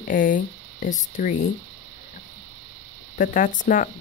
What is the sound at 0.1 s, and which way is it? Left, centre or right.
Speech, left.